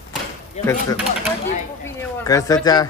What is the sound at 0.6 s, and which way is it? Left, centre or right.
Speech, left.